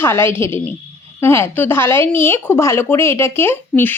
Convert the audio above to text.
থালায় ঢেলে নিই। হ্যাঁ, তো থালায় নিয়ে খুব ভালো করে এটাকে মিশিয়ে।